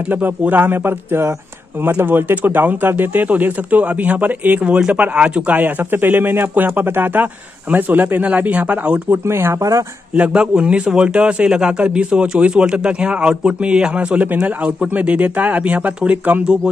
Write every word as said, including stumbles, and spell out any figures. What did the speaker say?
मतलब पूरा हम यहाँ पर मतलब वोल्टेज को डाउन कर देते हैं। तो देख सकते हो अभी यहाँ पर एक वोल्ट पर आ चुका है। सबसे पहले मैंने आपको यहाँ पर बताया था हमारे सोलर पैनल अभी यहाँ पर आउटपुट में यहाँ पर लगभग उन्नीस वोल्ट से लगाकर बीस चौबीस वोल्ट तक यहाँ आउटपुट में ये हमारा solar panel output में दे देता है। अभी यहाँ पर थोड़ी कम धूप हो।